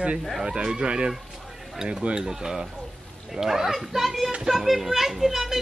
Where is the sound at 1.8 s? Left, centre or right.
Right.